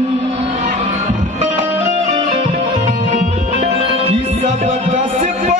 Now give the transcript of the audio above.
कि सब कस।